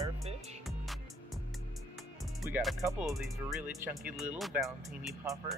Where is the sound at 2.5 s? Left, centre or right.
Centre.